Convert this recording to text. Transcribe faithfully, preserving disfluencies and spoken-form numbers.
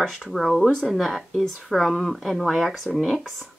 Crushed Rose, and that is from N Y X or N Y X.